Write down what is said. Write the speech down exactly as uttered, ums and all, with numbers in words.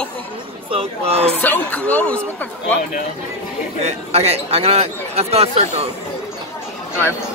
So close. So close. What the fuck? Oh no. Okay, okay, I'm gonna, let's go in circles. Alright.